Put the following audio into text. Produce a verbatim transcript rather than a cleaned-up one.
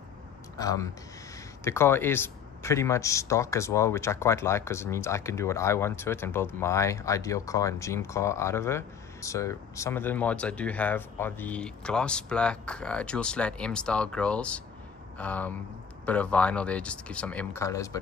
Um, the car is pretty much stock as well, which I quite like because it means I can do what I want to it and build my ideal car and dream car out of it. So some of the mods I do have are the gloss black uh, dual slat M style grills, um, bit of vinyl there just to give some M colors, but